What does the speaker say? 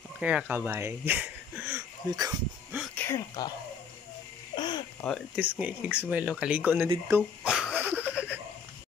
Okay ra ka, bay? Okay ra ka? Oh, tis nga ikig smile, oh, kaligo na dito.